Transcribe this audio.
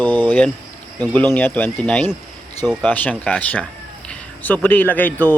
So, yan. Yung gulong niya, 29. So, kasyang kasya. So, pwede ilagay ito.